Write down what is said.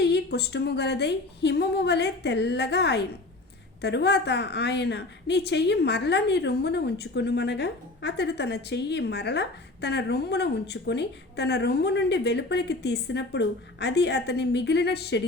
చెయ్యి కుష్ఠము గలదై హిమము వలె తెల్లగా ఆయెను. తరువాత ఆయన, నీ చెయ్యి మరలా నీ రొమ్మున ఉంచుకొనుమనగా, అతడు తన చెయ్యి మరల తన రొమ్మున ఉంచుకొని తన రొమ్ము నుండి వెలుపలికి తీసినప్పుడు అది అతని మిగిలిన శరీరం.